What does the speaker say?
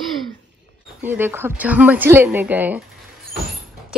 ये देखो अब चम्मच लेने गए हैं।